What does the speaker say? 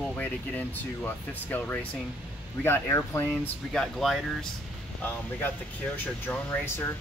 Cool way to get into fifth scale racing. We got airplanes, we got gliders, we got the Kyosho drone racer.